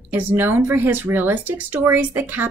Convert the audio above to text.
Is known for his realistic stories that